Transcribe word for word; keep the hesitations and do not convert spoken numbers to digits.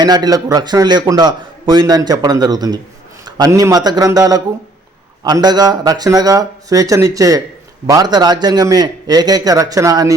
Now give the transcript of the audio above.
మైనార్టీలకు రక్షణ లేకుండా పోయిందని చెప్పడం జరుగుతుంది. అన్ని మత గ్రంథాలకు అండగా, రక్షణగా, స్వేచ్ఛనిచ్చే భారత రాజ్యాంగమే ఏకైక రక్షణ అని.